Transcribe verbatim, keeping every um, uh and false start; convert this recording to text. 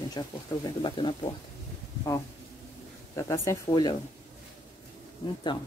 Gente, a porta, o vento bateu na porta. Ó, já tá sem folha, ó. Então.